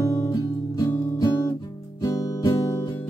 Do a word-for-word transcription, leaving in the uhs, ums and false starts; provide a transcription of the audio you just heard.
(no speech)